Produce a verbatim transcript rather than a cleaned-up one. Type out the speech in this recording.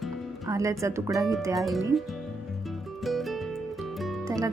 आल्याचा तुकडा घेते आहे मी. त्याला.